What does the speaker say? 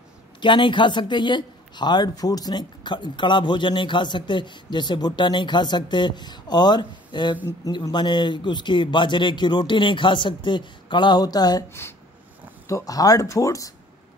क्या नहीं खा सकते ये? हार्ड फूड्स नहीं, कड़ा भोजन नहीं खा सकते, जैसे भुट्टा नहीं खा सकते और माने उसकी बाजरे की रोटी नहीं खा सकते, कड़ा होता है। तो हार्ड फूड्स।